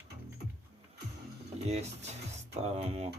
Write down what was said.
Есть. Ставимо.